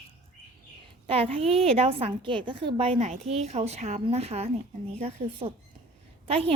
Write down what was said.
แต่ที่เราสังเกตก็คือใบไหนที่เขาช้ำนะคะนี่อันนี้ก็คือสด ถ้าเหี่ยว